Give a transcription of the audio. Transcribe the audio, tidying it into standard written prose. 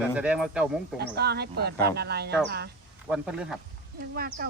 แสดงว่า9 โมงตรง แล้วก็ให้เปิดวันอะไรนะคะ วันพฤหัส เรียกว่า